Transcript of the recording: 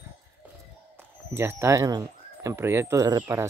Ya está en proyecto de reparación.